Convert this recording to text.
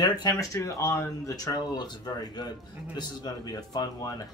Their chemistry on the trailer looks very good. This is going to be a fun one.